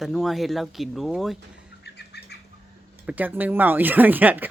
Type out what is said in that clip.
ตานัวเห็นเรากิน โอ้ย ไปจักแมงเม่าอีหยังยัด